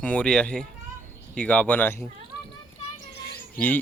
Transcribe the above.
मोरी आहे, ही गाभण आहे. ही.